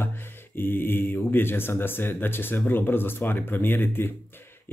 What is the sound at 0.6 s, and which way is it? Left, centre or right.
Speech, left.